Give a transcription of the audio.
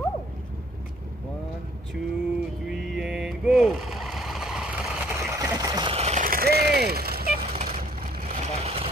One, two, three, and go! Hey!